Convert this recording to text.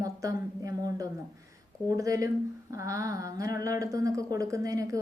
മൊത്തം എമൗണ്ടൊന്നും. കൂടുതലും അങ്ങനെയുള്ളിടത്തുനിന്നൊക്കെ കൊടുക്കുന്നതിനൊക്കെ.